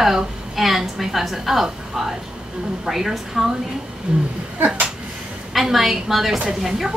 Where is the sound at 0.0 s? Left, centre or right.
Centre.